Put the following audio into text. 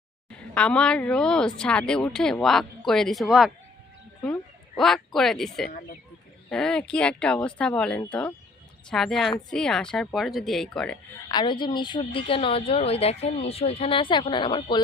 আমার রোজ ছাদে উঠে ওয়াক করে দিছে, ওয়াক, ওয়াক করে দিছে। হ্যাঁ, কি একটা অবস্থা বলেন তো। ছাদে আনছি, আসার পরে যদি এই করে। আর ওই যে মিশুর দিকে নজর, ওই দেখেন মিশু ওইখানে আছে, এখন আর আমার কোলে।